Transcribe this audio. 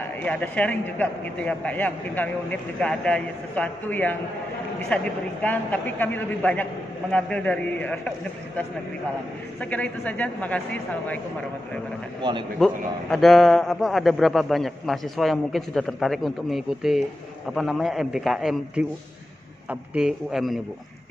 Ya ada sharing juga begitu ya Pak ya. Mungkin kami unit juga ada sesuatu yang bisa diberikan, tapi kami lebih banyak mengambil dari Universitas Negeri Malang. Saya kira itu saja. Terima kasih. Assalamualaikum warahmatullahi wabarakatuh. Bu, ada berapa banyak mahasiswa yang mungkin sudah tertarik untuk mengikuti apa namanya MBKM di UM ini, Bu?